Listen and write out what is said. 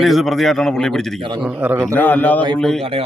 Police പ്രതിയായിട്ടാണ് പുള്ളിയെ പിടിച്ചിരിക്കുന്നത്. പിന്നെ അല്ലാതെ പുള്ളി.